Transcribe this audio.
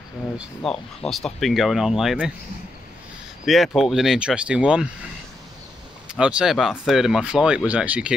So there's a lot of stuff been going on lately. The airport was an interesting one. I would say about a third of my flight was actually